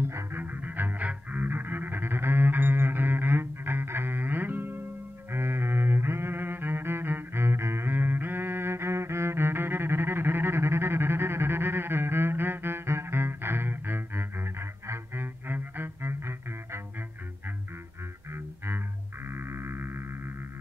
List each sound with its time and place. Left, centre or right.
0.0 s music: right
0.4 s music: right
19.2 s music: right